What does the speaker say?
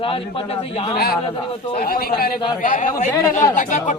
20 ಲಕ್ಷ ಯಾವ ಇವತ್ತು 20 ಲಕ್ಷ ನಮ್ಗೆ ಬೇಡ ಸರ್.